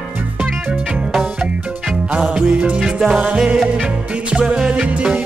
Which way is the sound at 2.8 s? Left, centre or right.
Centre.